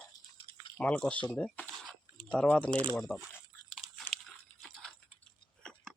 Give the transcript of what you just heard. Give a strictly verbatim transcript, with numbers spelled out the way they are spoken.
మొలకొస్తుంది. తర్వాత నీళ్ళు పడతాం.